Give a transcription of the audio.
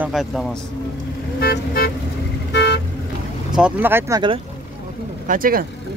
Qaytdi Damas. Sotilma qaytdimi akalar? Qancha ekan?